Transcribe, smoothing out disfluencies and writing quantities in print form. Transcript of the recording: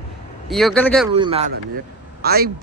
You're gonna get really mad at me. I